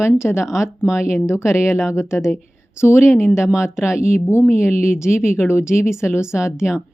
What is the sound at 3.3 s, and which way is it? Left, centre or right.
Speech, centre.